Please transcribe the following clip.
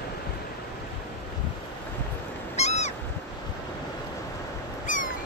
(no speech)